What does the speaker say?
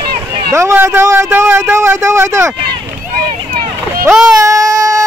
Давай, давай, давай, давай, давай, давай.